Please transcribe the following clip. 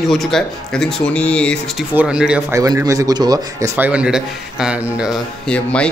हो चुका है। I think Sony A6400 या 500 में से कुछ होगा, S500 है। एंड ये माइक।